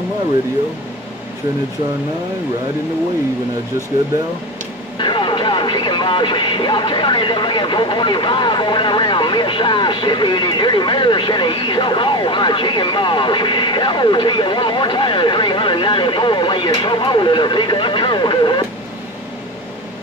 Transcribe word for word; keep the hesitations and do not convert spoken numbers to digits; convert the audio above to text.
My radio, Trinitron nine, riding the wave, and I just got down. Drop top chicken box. Y'all tell me that fucking four forty-five over there around Mississippi, the Dirty Bear Center, ease up off my chicken box. Hello to you one more time, three hundred ninety-four when you're so old in a pickup truck over.